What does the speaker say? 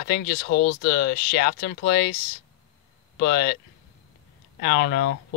I think just holds the shaft in place, but I don't know.